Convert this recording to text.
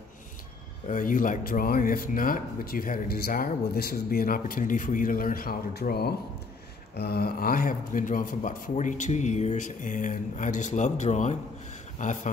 You like drawing. If not, but you've had a desire, well, this will be an opportunity for you to learn how to draw. I have been drawing for about 42 years, and I just love drawing. I find